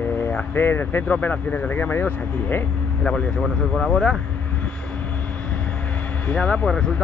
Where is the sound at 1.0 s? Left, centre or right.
Left.